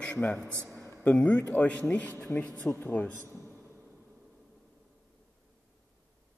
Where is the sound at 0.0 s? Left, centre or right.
Left.